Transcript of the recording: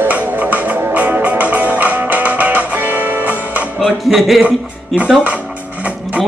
Ok, então.